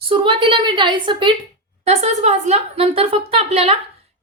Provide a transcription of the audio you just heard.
सुरुवातीला मी डाळीचं पीठ तसंच भाजलं, नंतर फक्त आपल्याला